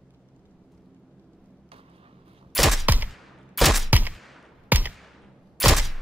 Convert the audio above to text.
(no speech)